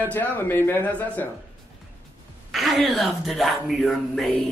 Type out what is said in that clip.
Downtown, my main man. How's that sound? I love that I'm your main.